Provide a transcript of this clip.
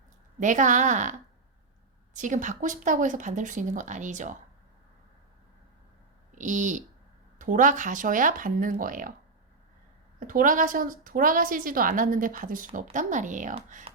내가 지금 받고 싶다고 해서 받을 수 있는 건 아니죠. 이 돌아가셔야 받는 거예요. 돌아가시지도 않았는데 받을 수는 없단 말이에요.